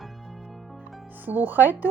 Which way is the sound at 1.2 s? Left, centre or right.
Right.